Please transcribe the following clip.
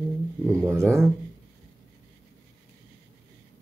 Numara.